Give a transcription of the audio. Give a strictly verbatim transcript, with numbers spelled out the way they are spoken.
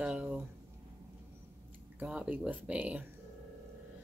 So God be with me.